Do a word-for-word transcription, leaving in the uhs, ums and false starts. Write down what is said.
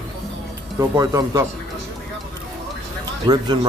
So far, thumbs up. Ribs and